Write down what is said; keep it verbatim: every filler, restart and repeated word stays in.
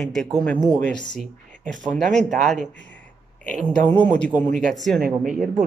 Come muoversi è fondamentale, e da un uomo di comunicazione come Iervolino.